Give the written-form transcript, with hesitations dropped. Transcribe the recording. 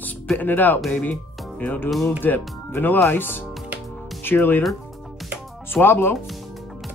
Spitting it out, baby. You know, doing a little dip. Vanilla Ice, Cheerleader, Swablu.